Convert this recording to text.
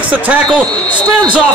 The tackle, spins off.